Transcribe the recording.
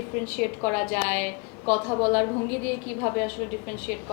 Differentiate করা যায়, কথা বলার ভঙ্গি দিয়ে কিভাবে আসলে ডিফারেন্সিয়েট।